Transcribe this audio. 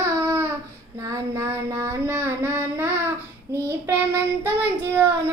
నాన్న నాన్న నాన్న నీ ప్రేమ ఎంత మంచిదో.